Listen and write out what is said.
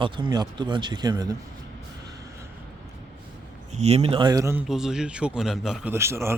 Atım yaptı, ben çekemedim. Yemin ayarının dozajı çok önemli arkadaşlar.